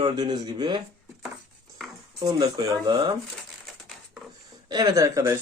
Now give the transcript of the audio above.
Gördüğünüz gibi. Bunu da koyalım. Evet arkadaşlar.